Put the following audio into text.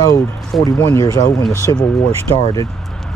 Old, 41 years old when the Civil War started.